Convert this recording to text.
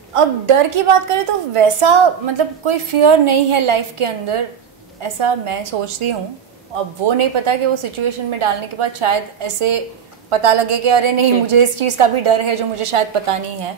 अब डर की बात करें तो वैसा मतलब कोई फियर नहीं है लाइफ के अंदर, ऐसा मैं सोचती हूँ। अब वो नहीं पता कि वो सिचुएशन में डालने के बाद शायद ऐसे पता लगे कि अरे नहीं, मुझे इस चीज़ का भी डर है जो मुझे शायद पता नहीं है।